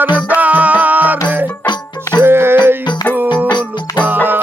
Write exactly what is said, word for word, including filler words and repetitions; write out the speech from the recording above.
দ্বারে সেই ফুল।